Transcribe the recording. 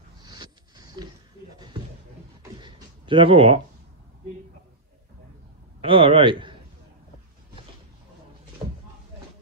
Did I have a what? Oh, right.